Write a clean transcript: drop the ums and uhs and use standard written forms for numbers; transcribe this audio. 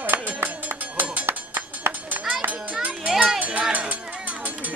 I cannot stop.